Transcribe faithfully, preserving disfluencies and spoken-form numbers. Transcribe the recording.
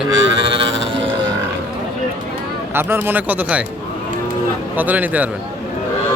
আপনার মনে কত খায়, কত নিতে পারবেন?